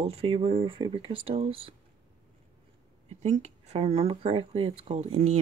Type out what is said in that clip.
Goldfaber Faber-Castells. I think, if I remember correctly, it's called Indian